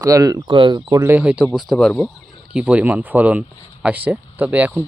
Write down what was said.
করলে হয়তো বুঝতে পারবো কি পরিমাণ ফলন আসছে। তবে এখন।